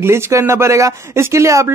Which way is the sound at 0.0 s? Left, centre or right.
Right.